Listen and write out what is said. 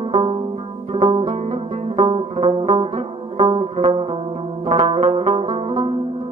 (no speech)